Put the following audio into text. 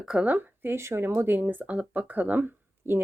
Bakalım ve şöyle modelimizi alıp bakalım. Yine.